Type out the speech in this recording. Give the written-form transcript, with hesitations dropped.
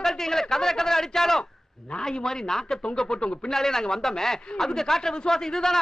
கழட்டி எங்களை கதற கதற அடிச்சாலும் நாய் மாதிரி நாக்க தொங்க போட்டு உங்க பின்னாலே நாங்க வந்தோமே, அதுக்கு காட்டுற விசுவாசம் இதுதானா?